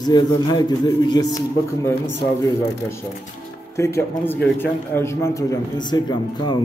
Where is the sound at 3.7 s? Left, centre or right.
Centre.